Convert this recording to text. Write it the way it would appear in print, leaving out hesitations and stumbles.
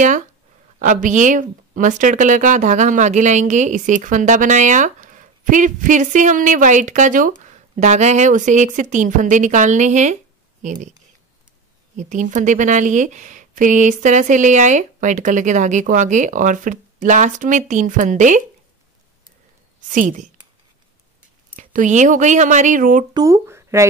अब ये mustard colour का धागा हम आगे लाएंगे, इसे एक फंदा बनाया, फिर से हमने व्हाइट का जो धागा है उसे एक से 3 फंदे निकालने हैं। ये देखिए, ये 3 फंदे बना लिए। फिर ये इस तरह से ले आए व्हाइट कलर के धागे को आगे और फिर लास्ट में 3 फंदे सीधे। तो ये हो गई हमारी रो 2 राइट।